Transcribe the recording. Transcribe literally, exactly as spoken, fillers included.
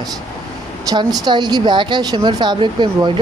छन स्टाइल की बैक है, शिमर फैब्रिक पे एम्ब्रॉयडर्ड।